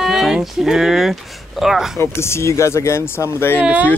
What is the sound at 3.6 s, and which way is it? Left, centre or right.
Speech, right.